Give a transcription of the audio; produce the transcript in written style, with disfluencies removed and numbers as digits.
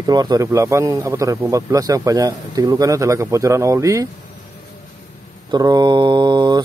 Keluar 2008 atau 2014 yang banyak dikeluhkan adalah kebocoran oli, terus.